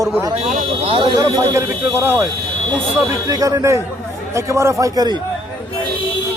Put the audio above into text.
বরবটি। আর এখানে পাইকারি বিক্রি করা হয়, খুচরা বিক্রি এখানে নেই, একেবারে পাইকারি।